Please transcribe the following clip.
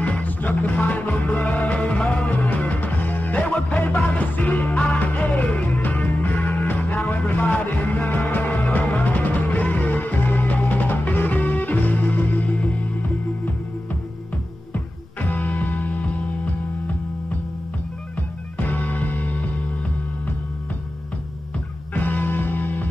Struck the final blow. They were paid by the CIA. Now everybody knows.